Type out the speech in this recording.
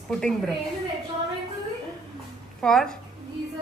Putting bro. For?